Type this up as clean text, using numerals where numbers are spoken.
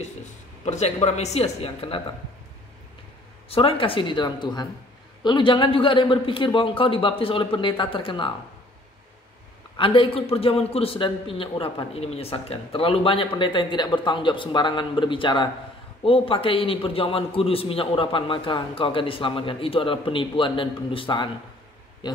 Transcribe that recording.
Kristus. Percaya kepada Mesias yang akan datang. Seorang kasih di dalam Tuhan. Lalu jangan juga ada yang berpikir bahwa engkau dibaptis oleh pendeta terkenal. Anda ikut perjamuan kudus dan minyak urapan. Ini menyesatkan. Terlalu banyak pendeta yang tidak bertanggung jawab sembarangan berbicara. Oh, pakai ini perjamuan kudus, minyak urapan, maka engkau akan diselamatkan. Itu adalah penipuan dan pendustaan yang